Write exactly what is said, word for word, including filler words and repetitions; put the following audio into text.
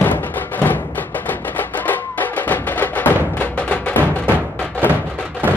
(no speech)